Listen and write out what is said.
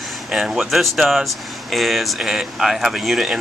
And what this does is I have a unit in